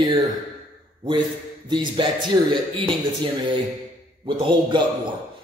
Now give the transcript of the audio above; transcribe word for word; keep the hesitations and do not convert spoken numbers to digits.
Here with these bacteria eating the T M A A with the whole gut war.